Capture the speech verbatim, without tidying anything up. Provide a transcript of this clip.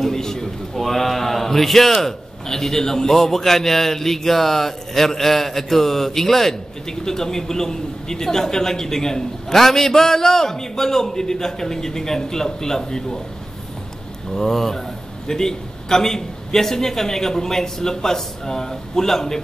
Malaysia. Wow. Malaysia. Uh, di dalam Malaysia. Oh, bukannya Liga R, uh, itu England. Ketika itu kami belum didedahkan lagi dengan uh, Kami belum. Kami belum didedahkan lagi dengan kelab-kelab di luar. Oh. Uh, jadi kami biasanya kami akan bermain selepas uh, pulang.